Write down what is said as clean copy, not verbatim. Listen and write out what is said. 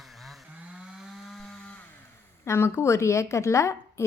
நமக்கு ஒரு ஏக்கரில்.